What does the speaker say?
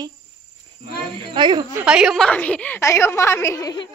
अयो अयो मामी, अयो मामी.